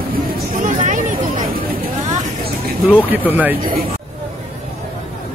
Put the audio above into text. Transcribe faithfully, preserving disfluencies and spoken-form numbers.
কোনো লাইনই তো নাই, লোকই তো নাই।